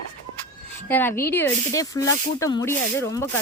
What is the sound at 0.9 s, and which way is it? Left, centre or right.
A woman's voice, centre.